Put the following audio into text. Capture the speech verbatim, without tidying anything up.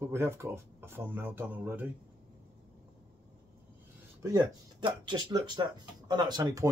But we have got a thumbnail done already. But yeah, that just looks that, I know it's only point.